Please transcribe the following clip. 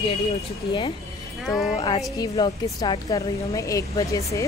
Ready हो चुकी है। तो आज की व्लॉग की स्टार्ट कर रही हूँ मैं 1 बजे से।